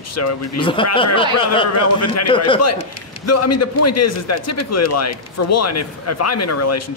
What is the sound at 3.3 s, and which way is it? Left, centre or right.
A man's voice, left.